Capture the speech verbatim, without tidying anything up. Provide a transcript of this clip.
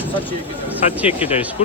सातशे एक्केचाळीस. सातशे एक्केचाळीस.